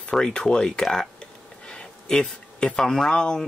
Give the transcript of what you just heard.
Free tweak. If I'm wrong,